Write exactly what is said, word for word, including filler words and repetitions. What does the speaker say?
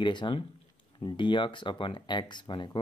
Integration dx upon x भनेको।